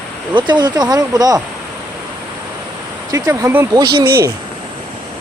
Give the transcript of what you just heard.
어쩌고 저쩌고 하는 것보다 직접 한번 보심이.